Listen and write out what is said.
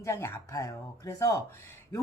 굉장히 아파요. 그래서.